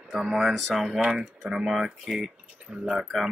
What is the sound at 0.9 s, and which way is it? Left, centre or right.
Speech, centre.